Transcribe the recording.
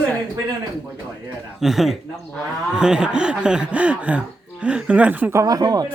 มื้อหนึ่งเป็นอันหนึ่งบ่จ่อยเด้อนะ เฮ็ดนำบ่ เงินมันก็มาฮอด